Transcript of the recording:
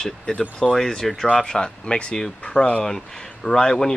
It deploys your Dropshot, makes you prone right when you